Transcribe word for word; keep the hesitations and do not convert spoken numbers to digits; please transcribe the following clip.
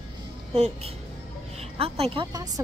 Look, I think I got some.